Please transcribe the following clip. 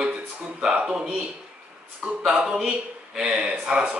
うやって作った後に、さらす。